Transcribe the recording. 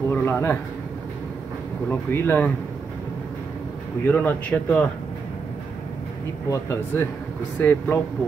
Đô la nè, kuv los kuv ib leeg, kuv yuav lub no tshiab tuaj 100 tawm xwb, kuv xej 400.